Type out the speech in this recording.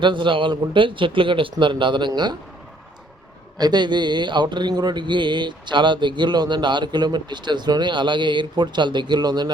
Entrance రావాలనుకుంటే చెట్లు కూడా ఇస్తున్నారండి అదనంగా. అయితే ఇది ఔటర్ రింగ్ రోడ్డుకి చాలా దగ్గరలో ఉందండి, 6 కిలోమీటర్ డిస్టెన్స్లోనే. అలాగే ఎయిర్పోర్ట్ చాలా దగ్గరలో ఉందండి.